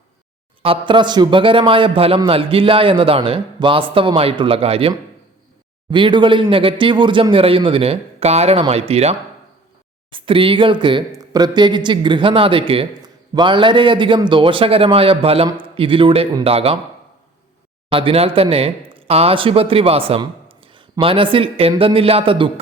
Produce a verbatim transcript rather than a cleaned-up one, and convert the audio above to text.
അത്ര ശുഭകരമായ ഫലം നൽകില്ല എന്നതാണ് വാസ്തവമായിട്ടുള്ള കാര്യം. വീടുകളിൽ നെഗറ്റീവ് ഊർജം നിറയുന്നതിന് കാരണമായി തീരാം. സ്ത്രീകൾക്ക്, പ്രത്യേകിച്ച് ഗൃഹനാഥയ്ക്ക് വളരെയധികം ദോഷകരമായ ഫലം ഇതിലൂടെ ഉണ്ടാകാം. അതിനാൽ തന്നെ ആശുപത്രിവാസം, മനസ്സിൽ എന്തെന്നില്ലാത്ത ദുഃഖം.